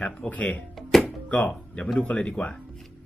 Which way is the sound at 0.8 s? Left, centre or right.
Centre.